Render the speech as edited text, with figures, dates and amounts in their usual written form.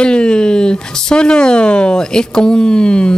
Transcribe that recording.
Él solo es como un